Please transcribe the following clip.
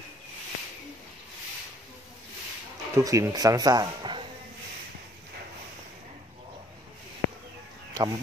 ทุกสิ่งสรรสร้าง ทำ